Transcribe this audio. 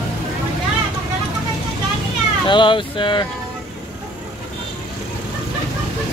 Hello, sir.